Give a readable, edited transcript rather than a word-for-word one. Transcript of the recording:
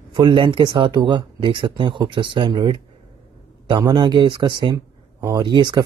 Full length के साथ होगा। देख सकते हैं खूबसूरत सा एम्ब्रॉयड दामन आ गया इसका सेम। और ये इसका।